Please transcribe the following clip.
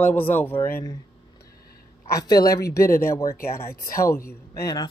It was over, and I feel every bit of that workout. I tell you, man, I